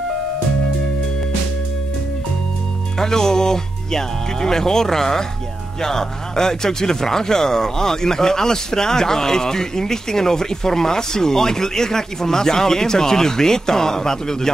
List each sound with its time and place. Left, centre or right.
3.0 s speech: centre